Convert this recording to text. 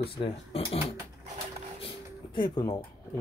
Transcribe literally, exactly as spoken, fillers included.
ですね、テープの。